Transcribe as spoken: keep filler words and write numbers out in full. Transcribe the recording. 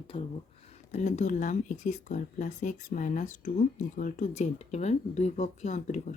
ধরবো। তাহলে ধরলাম x square plus x minus two equal to z। এবার দুই পক্ষে অন্তরীকরণ।